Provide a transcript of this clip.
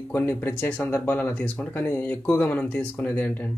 కొన్ని ప్రత్యేక సందర్భాలు అలా తీసుకుంటాం. కానీ ఎక్కువగా మనం తీసుకునేది ఏంటంటే.